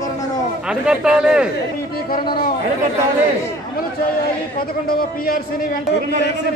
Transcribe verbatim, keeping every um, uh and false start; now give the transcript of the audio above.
అరికట్టాలి. ప్రైవేటీకరణను అరికట్టాలి. అమలు చేయాలి. పదకొండవ పిఆర్సీని వెంటనే.